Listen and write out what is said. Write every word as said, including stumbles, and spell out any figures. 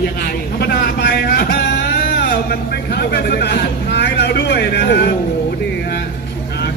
ยังไง ธรรมดาไปฮะ เออมันไม่เข้า เป็นสนามสุดท้ายแล้วด้วยนะ โอ้ ฮะ โหนี่ฮะ การ